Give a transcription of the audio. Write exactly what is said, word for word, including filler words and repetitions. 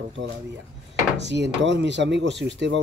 Todavía. Sí, entonces, mis amigos, si usted va